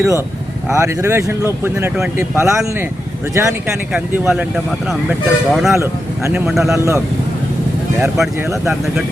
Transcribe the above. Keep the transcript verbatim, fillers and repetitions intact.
మీరు ఆ రిజర్వేషన్లో పొందినటువంటి ఫలాల్ని ప్రజానికానికి అందివ్వాలంటే మాత్రం అంబేద్కర్ భవనాలు అన్ని మండలాల్లో ఏర్పాటు చేయాలి. దాని తగ్గట్టు.